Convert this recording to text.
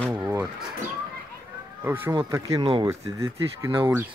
Ну вот. В общем, вот такие новости. Детишки на улице.